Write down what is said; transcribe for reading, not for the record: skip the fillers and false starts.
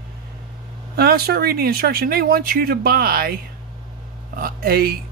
I start reading the instruction. They want you to buy a